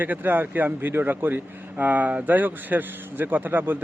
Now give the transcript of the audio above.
সেক্ষেত্রে আর কি আমি ভিডিওটা করি। যাই হোক, শেষ যে কথাটা বলতে।